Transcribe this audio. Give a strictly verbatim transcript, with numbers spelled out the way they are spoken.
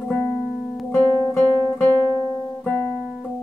(no speech)